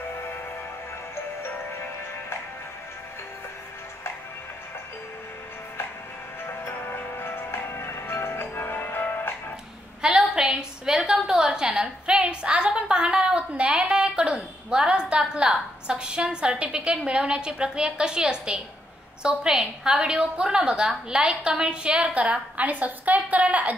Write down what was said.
Hello friends, welcome to our channel. Friends, आज आपण पाहणार आहोत न्यायालयाकडून वारस दाखला सक्सेशन सर्टिफिकेट मिळवण्याची प्रक्रिया कशी असते. सो फ्रेंड, हा व्हिडिओ पूर्ण बघा, like, comment, share करा आणि सबस्क्राईब करायला.